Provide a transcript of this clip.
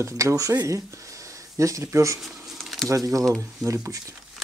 Это для ушей и есть крепеж сзади головы на липучке.